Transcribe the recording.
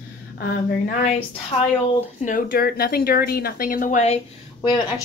Very nice, tiled, no dirt, nothing dirty, nothing in the way. We have an extra